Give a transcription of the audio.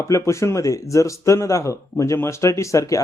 आपल्या पशूंमध्ये जर स्तनदाह म्हणजे मस्टायटिस सारखे.